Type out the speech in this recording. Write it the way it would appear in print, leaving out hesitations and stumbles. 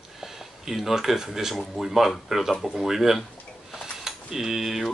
Y no es que defendiésemos muy mal, pero tampoco muy bien. Y